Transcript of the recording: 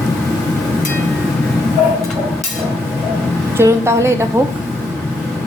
চলুন তাহলে এটা হোক।